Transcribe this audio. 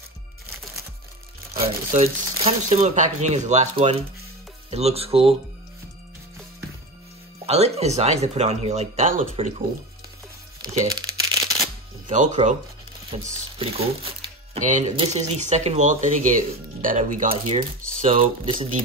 Alright, so it's kind of similar packaging as the last one. It looks cool. I like the designs they put on here. Like, that looks pretty cool. Okay. Velcro. That's pretty cool. And this is the second wallet that they gave, that we got here. So this is the